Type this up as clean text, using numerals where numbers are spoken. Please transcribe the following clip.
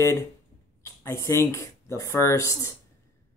I think the first